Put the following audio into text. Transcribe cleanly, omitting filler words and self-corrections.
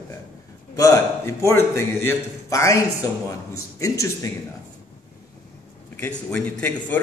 That. But the important thing is you have to find someone who's interesting enough. Okay, so when you take a